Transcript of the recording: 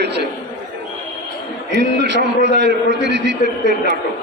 হয়েছে হিন্দু সম্প্রদায়ের প্রতিনিধিত্বের নাটক।